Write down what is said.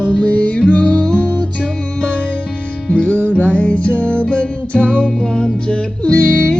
ไม่รู้ทำไม เมื่อไรจะบรรเทาความเจ็บนี้